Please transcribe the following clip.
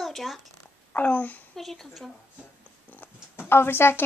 Hello, Jack. Hello. Where'd you come from? Over second.